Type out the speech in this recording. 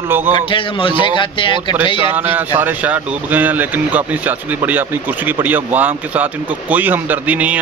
लोगों इकट्ठे समोसे खाते हैं, बहुत परेशान है, सारे शहर डूब गए हैं, लेकिन इनको अपनी सियासत की पड़ी है, अपनी कुर्सी की पड़ी है। अवाम के साथ इनको कोई हमदर्दी नहीं है।